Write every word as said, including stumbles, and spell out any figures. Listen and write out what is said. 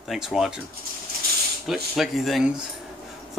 Thanks for watching. Click, clicky things.